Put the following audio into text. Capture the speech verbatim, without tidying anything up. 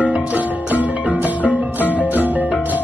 (no speech)